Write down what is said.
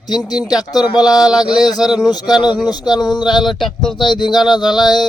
तीन तीन ट्रॅक्टर बोलावा लागले सर. नुकसानच नुकसान होऊन राहिलं. ट्रॅक्टरचाही धिंगाणा झाला आहे.